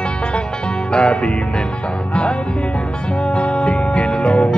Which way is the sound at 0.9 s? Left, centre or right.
Left.